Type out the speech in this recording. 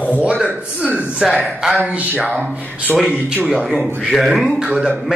活得自在安详，所以就要用人格的魅。